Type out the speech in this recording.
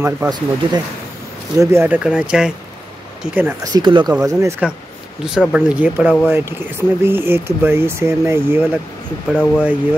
हमारे पास मौजूद है, जो भी आर्डर करना चाहे, ठीक है ना। 80 किलो का वज़न है इसका। दूसरा बंडल ये पड़ा हुआ है, ठीक है। इसमें भी एक ये सेम है, ये वाला पड़ा हुआ है, ये।